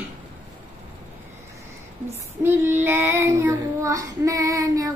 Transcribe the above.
بسم الله الرحمن.